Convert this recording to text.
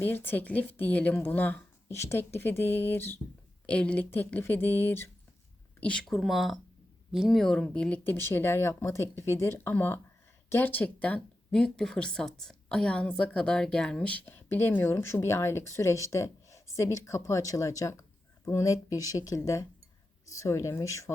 Bir teklif diyelim buna. İş teklifidir, evlilik teklifidir, iş kurma, bilmiyorum, birlikte bir şeyler yapma teklifidir ama gerçekten büyük bir fırsat ayağınıza kadar gelmiş. Bilemiyorum, şu bir aylık süreçte size bir kapı açılacak. Bunu net bir şekilde söylemiş.